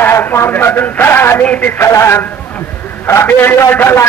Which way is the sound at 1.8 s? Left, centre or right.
Left.